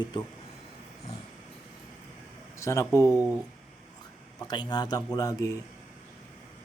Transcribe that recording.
Ito. Sana po pakaingatan po lagi.